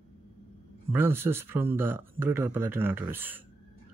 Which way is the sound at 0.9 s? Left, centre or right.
Centre.